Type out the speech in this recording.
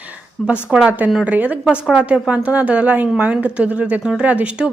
ಬಸ್ಕೊಳತ್ತೇನೆ ನೋಡ್ರಿ. ಎದಕ್ಕೆ ಬಸ್ಕೊಳತ್ತೇವಪ್ಪ ಅಂತಂದ್ರೆ ಅದೆಲ್ಲ ಹಿಂಗೆ ಮಾವಿನಕಾಯಿ ತುರಿದಿರ್ತೈತೆ ನೋಡ್ರಿ, ಅದಿಷ್ಟು.